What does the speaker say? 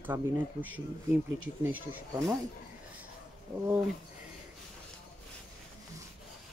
Cabinetul și implicit ne știu și pe noi.